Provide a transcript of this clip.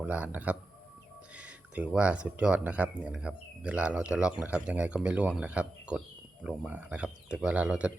ราณนะครับ ถือว่าสุดยอดนะครับเนี่ยนะครับ เวลาเราจะล็อกนะครับ ยังไงก็ไม่ร่วงนะครับ กดลงมานะครับ แต่เวลาเราจะ